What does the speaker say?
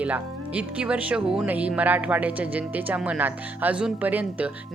गेला. इतकी वर्ष होऊनही मराठवाड्याच्या जनतेच्या मनात अजूनपर्यंत.